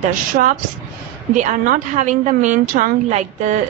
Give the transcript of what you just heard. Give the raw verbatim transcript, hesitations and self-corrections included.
The shrubs. They are not having the main trunk like the